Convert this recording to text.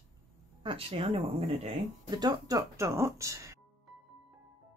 Actually, I know what I'm going to do. The dot, dot, dot.